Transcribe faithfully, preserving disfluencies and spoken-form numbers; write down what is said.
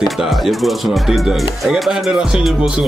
Artista, yo puedo ser un artista. En esta generación yo puedo ser un